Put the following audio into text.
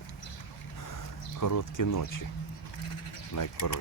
Короткі ночі. Найкоротші.